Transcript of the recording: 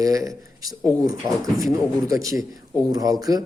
İşte Ogur halkı, Fin Ogur'daki Ogur halkı.